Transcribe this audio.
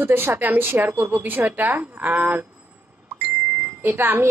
সাথে আমি শেয়ার করব বিষয়টা। আর এটা আমি